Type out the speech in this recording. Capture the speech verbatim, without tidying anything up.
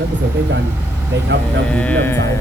และกุศลด้วยกันนะครับนำหินนำทราย